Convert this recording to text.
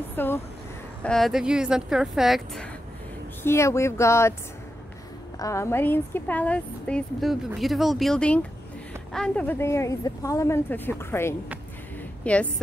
So the view is not perfect. Here we've got Mariinsky Palace, this beautiful building, and over there is the Parliament of Ukraine. Yes,